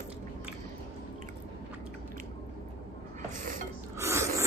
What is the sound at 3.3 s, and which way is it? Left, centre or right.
Dishes, right.